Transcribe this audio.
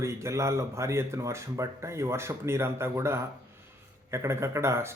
ఈ జిల్లాల్లో భారీ ఎత్తున వర్షం పడటం, ఈ వర్షపు నీరంతా కూడా ఎక్కడికక్కడ.